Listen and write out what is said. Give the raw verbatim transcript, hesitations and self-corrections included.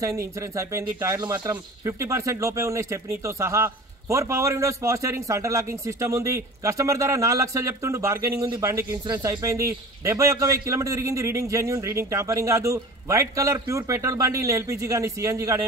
అయింది, ఇన్సూరెన్స్ అయిపోయింది. టైర్లు మాత్రం ఫిఫ్టీ పర్సెంట్ లోపే ఉన్నాయి స్టెప్నీతో సహా. Four power windows, power steering, centre locking system ఉంది. కస్టమర్ ధర నాలుగు లక్షలు చెప్తుండు, బార్గెనింగ్ ఉంది. బండికి ఇన్సూరెన్స్ అయిపోయింది. డెబ్బై ఒక్క వెయ్యి కిలోమీటర్ తిరిగింది. Reading genuine, reading tampering కాదు. White colour pure petrol బండి, ఎల్పిజి కానీ సిఎన్జి కానీ.